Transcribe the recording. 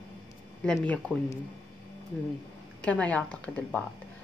لم يكن كما يعتقد البعض.